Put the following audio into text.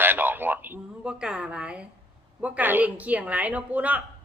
ายดอกงวด บ่กล้าหลาย บ่กล้าเร่งเคียงหลายเนาะปู่เนาะ